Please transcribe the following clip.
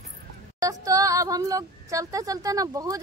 दोस्तों अब हम लोग चलते चलते ना बहुत।